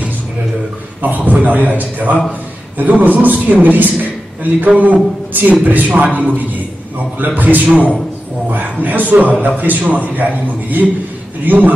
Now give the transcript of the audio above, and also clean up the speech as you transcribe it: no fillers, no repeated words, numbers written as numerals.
ولا l'entrepreneuriat et cetera. هذوما زوز فيهم risque اللي كونوا تصير pression على l'immobilier. Donc la pression ونحسوها la pression اللي على l'immobilier اليوم.